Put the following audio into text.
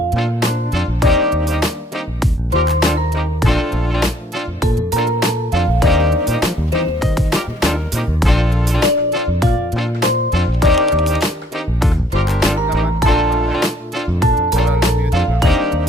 Naman, natural na beauty lang.